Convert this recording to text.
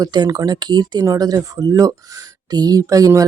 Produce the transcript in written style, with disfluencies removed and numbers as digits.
ಅಂದ್ಕೊಂಡೆ. ಕೀರ್ತಿ ನೋಡಿದ್ರೆ ಫುಲ್ಲು ಡೀಪಾಗಿ ಇನ್ವಾಲ್ವ್.